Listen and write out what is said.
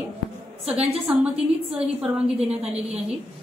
सगळ्यांच्या संमतीनेच ही परवानगी देण्यात आलेली आहे.